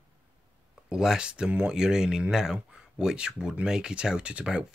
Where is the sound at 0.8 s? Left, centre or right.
Centre.